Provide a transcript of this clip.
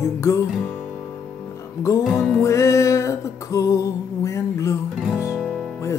You go, I'm going where the cold wind blows.